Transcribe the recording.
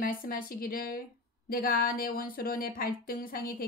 말씀하시기를 내가 내 원수로 내 발등상이.